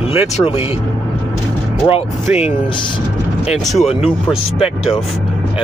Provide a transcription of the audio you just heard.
Literally brought things into a new perspective.